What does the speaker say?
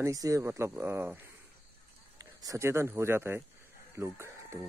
से मतलब सचेतन हो जाता है लोग। तो।